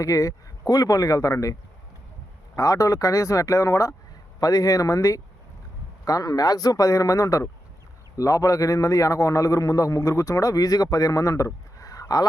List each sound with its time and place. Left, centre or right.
0.0 s a man's voice: left
2.6 s a man's voice: left
4.4 s a man's voice: left